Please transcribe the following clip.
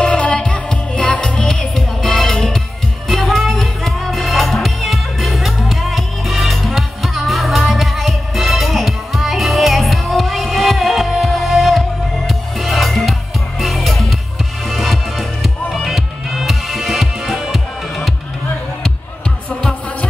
และอยากมีเสื้อไก่ อย่าพายิ่งงามกับเมียที่หักใจ หากหามาได้แต่ยายสวยเกิน ส่งต่อสาม